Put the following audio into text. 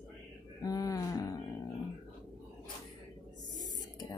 Get